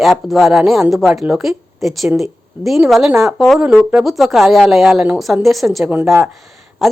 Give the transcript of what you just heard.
App ద్వారానే అందుబాటులోకి తెచ్చింది. దీని వలన పౌరులు ప్రభుత్వ కార్యాలయాలను సందర్శించకుండా.